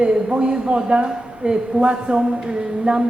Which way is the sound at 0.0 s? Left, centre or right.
Right.